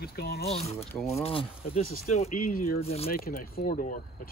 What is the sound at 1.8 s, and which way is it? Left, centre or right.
Speech, left.